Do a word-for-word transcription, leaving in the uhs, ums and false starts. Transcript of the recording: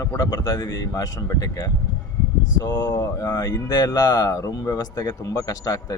ಕೂಡ ಬರ್ತಾ ಇದೀವಿ ಈ ಮಹದೇಶ್ವರನ ಬೆಟ್ಟಕ್ಕೆ. ಸೊ ಹಿಂದೆ ಎಲ್ಲ ರೂಮ್ ವ್ಯವಸ್ಥೆಗೆ ತುಂಬ ಕಷ್ಟ ಆಗ್ತಾ.